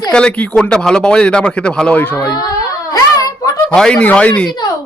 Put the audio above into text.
শীতকালে কি কোনটা ভালো পাওয়া যায় যেটা আমরা খেতে ভালো হয় সবাই? হ্যাঁ, পটল। হয়নি, হয়নি।